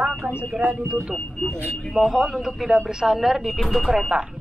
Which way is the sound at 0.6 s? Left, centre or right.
Right.